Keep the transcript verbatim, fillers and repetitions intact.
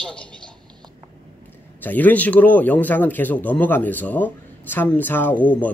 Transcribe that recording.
됩니다. 자, 이런 식으로 영상은 계속 넘어가면서 삼, 사, 오 뭐.